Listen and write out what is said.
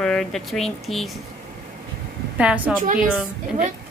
The 20 peso Which one bill. Is what?